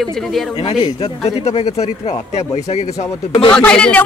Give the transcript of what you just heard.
जति तपाईँको चरित्र हत्या भइसकेको छ अब त्यो।